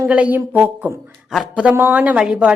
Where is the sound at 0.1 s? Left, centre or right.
Right.